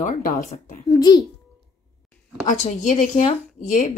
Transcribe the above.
और डाल सकते हैं। जी। अच्छा, ये देखें आप, ये।